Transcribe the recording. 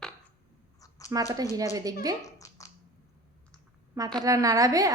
মাথাটা হিলাবে, দেখবে মাথাটা নাড়াবে।